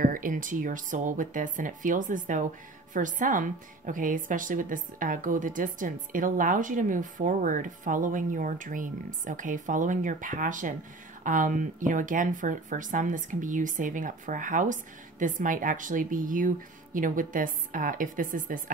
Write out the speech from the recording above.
Into your soul with this. And it feels as though for some, okay, especially with this go the distance, it allows you to move forward following your dreams, okay, following your passion. You know, again, for some, this can be you saving up for a house. This might actually be you, you know, with this, if this is this